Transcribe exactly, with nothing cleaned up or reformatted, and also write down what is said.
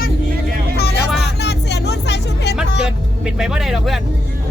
ถ้าได้สองล้านเสียนุ่นใส่ชุดเพชร มันเกิดเป็นไปไม่ได้หรอกเพื่อน